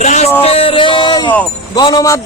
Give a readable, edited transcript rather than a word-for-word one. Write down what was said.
রাষ্ট্রের এই গণমাধ্যম।